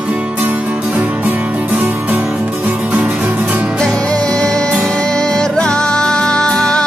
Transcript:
Terra.